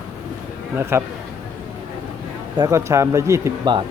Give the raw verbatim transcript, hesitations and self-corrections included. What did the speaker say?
นะครับ แล้วก็ชามละ ยี่สิบ บาท